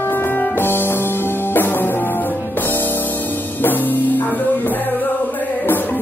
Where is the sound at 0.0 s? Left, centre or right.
Left.